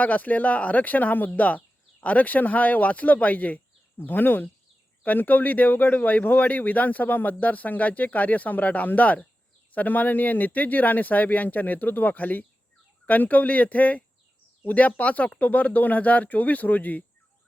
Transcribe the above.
असलेला आरक्षण हा मुद्दा, आरक्षण हा वाचलं पाहिजे म्हणून कणकवली देवगड वैभववाडी विधानसभा मतदारसंघाचे कार्यसम्राट आमदार सन्माननीय नितेशजी राणेसाहेब यांच्या नेतृत्वाखाली कणकवली येथे उद्या 5 ऑक्टोबर 2024 रोजी.